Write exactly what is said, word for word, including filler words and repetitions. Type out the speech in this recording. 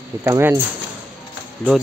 Kita mo yan. Load.